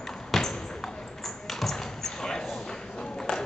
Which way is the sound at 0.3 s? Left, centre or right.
Centre.